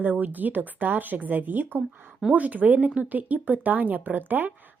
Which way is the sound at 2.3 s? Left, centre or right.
Right.